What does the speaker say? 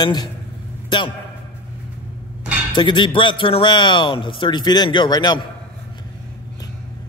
And down. Take a deep breath, turn around. That's 30 feet in. Go right now.